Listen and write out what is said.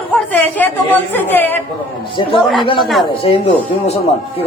করছে, সে তো বলছে যে সে তো এখন নিবে না তোমার, সে হিন্দু, তুমি মুসলমান, কি?